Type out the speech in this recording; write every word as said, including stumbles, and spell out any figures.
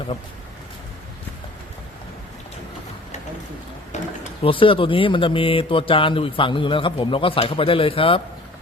ครับ ตัวเสื้อตัวนี้มันจะมีตัวจานอยู่อีกฝั่งหนึ่งอยู่แล้วครับผมเราก็ใส่เข้าไปได้เลยครับ